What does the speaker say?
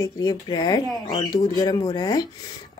देख रही है ब्रेड और दूध गर्म हो रहा है।